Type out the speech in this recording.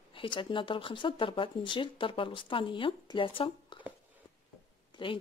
حيت عندنا ضرب 5 ضربات، نجي للضربه الوسطانيه 3 العين.